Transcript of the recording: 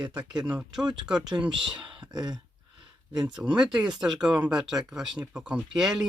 Takie no czuć go czymś, więc umyty jest też gołąbeczek właśnie po kąpieli.